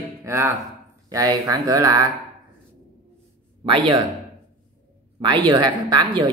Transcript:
Dày khoảng cỡ là 7 giờ, 7 giờ hoặc là 8 giờ.